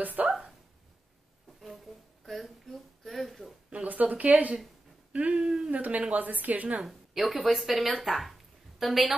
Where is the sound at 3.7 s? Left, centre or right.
Right.